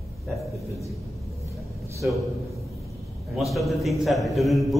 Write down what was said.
That's the principle. So most of the things are written in books.